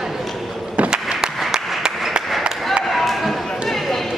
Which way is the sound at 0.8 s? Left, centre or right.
Right.